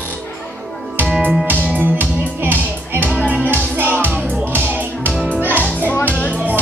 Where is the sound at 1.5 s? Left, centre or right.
Right.